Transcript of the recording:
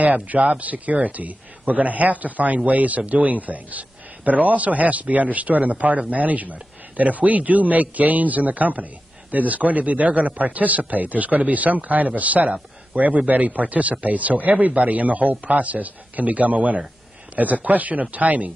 Have job security. We're going to have to find ways of doing things. But it also has to be understood on the part of management that if we do make gains in the company, that it's going to be, they're going to participate. There's going to be some kind of a setup where everybody participates, so everybody in the whole process can become a winner. It's a question of timing.